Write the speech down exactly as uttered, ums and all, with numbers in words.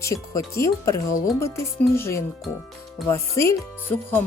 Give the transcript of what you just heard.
Хотів приголубити сніжинку. Василь Сухомлин.